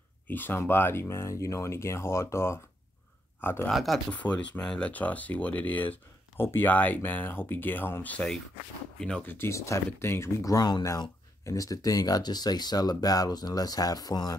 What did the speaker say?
He's somebody, man, you know, and he getting hauled off. I got the footage, man. Let y'all see what it is. Hope he all right, man. Hope he get home safe. You know, because these are the type of things, we grown now. And it's the thing, I just say sell the battles and let's have fun.